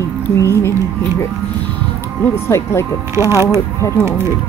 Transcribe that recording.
Green in here. It looks like a flower petal or